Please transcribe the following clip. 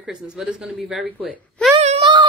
Christmas, but it's going to be very quick.